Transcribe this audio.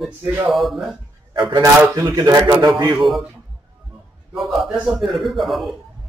Tem que ser galado, né? É o canal Sinuquinha do Recanto ao vivo. Então tá, terça-feira, viu, canal?